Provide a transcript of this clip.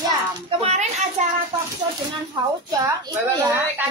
Ya, kemarin acara talkshow dengan Hao Cheng itu ya.